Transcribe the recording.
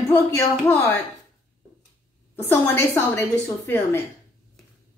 Broke your heart for someone they saw they wish fulfillment.